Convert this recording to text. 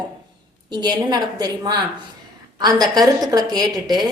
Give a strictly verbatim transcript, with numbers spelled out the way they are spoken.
இங்கே என்ன நடக்கும் தெரியுமா? அந்த கருத்துக்களை கேட்டுட்டு.